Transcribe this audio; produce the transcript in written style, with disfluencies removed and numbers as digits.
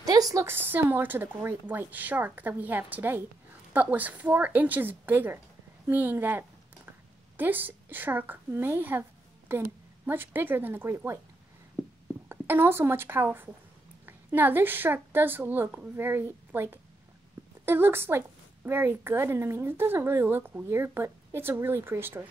This looks similar to the great white shark that we have today, but was 4 inches bigger, meaning that this shark may have been much bigger than the great white, and also much powerful. Now this shark does look very, like, it looks like very good, and I mean, it doesn't really look weird, but it's a really prehistoric.